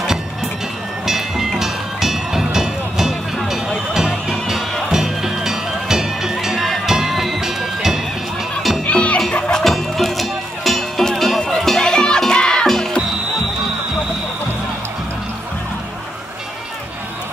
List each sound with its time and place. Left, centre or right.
1.0 s music: centre
8.8 s music: left
9.5 s music: centre